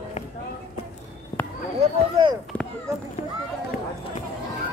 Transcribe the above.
Kaya po, sir. Pictures po tayo.